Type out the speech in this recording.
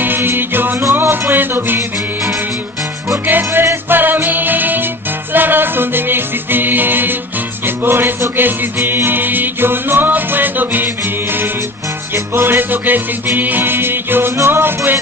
Yo no puedo vivir, porque tú eres para mí la razón de mi existir. Y es por eso que sin ti yo no puedo vivir. Y es por eso que sin ti yo no puedo.